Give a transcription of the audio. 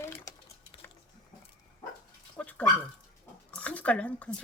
고춧가루 한 숟갈로 한 큰술.